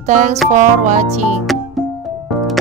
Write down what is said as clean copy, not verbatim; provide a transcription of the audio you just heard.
Thanks for watching.